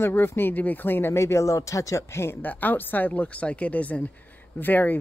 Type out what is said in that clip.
The roof needed to be cleaned and maybe a little touch-up paint. The outside looks like it is in very,